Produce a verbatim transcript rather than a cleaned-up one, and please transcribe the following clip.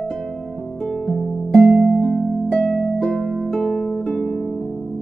(no speech)